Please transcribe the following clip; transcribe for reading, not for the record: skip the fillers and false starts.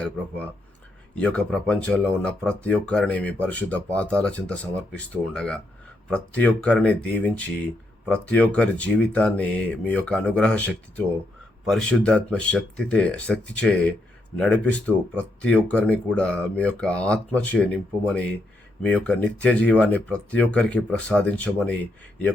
ప్రభువా, ఈ యొక్క ప్రపంచంలో ఉన్న ప్రతి ఒక్కరిని మీ పరిశుద్ధ పాదాల చింత సమర్పిస్తూ ఉండగా ప్రతి ఒక్కరిని దీవించి ప్రతి ఒక్కరి జీవితాన్ని మీ యొక్క అనుగ్రహ శక్తితో పరిశుద్ధాత్మ శక్తిచే నడిపిస్తూ ప్రతి ఒక్కరిని కూడా మీ యొక్క ఆత్మచే నింపుమని, మీ యొక్క నిత్య జీవాన్ని ప్రతి ఒక్కరికి ప్రసాదించమని ఈ.